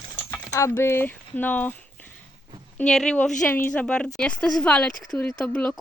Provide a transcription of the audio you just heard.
Aby no nie ryło w ziemi za bardzo. Jest też walec, który to blokuje.